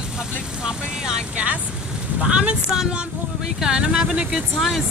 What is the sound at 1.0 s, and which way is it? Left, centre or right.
Speech, right.